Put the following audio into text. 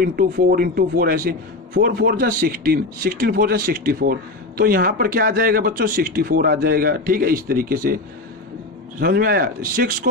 into 4 into 4 ऐसे, 4 4 जा 16, 16 4 जा 64, तो यहाँ पर क्या आ जाएगा बच्चों, 64 आ जाएगा, ठीक है। इस तरीके से समझ में आया। 6 को